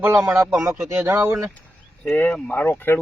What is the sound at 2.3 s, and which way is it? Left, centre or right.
Speech, centre.